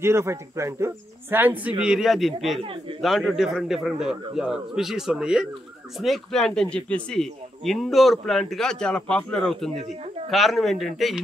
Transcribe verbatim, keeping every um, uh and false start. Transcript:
జీరోఫైటిక్ plant సాన్సివీరియా దీని పేరు. దాంట్లో different different species ఉన్నాయి. స్నేక్ ప్లాంట్ అని చెప్పేసి ఇండోర్ ప్లాంట్ గా చాలా పాపులర్ అవుతుంది ఇది. కారణం ఏంటంటే.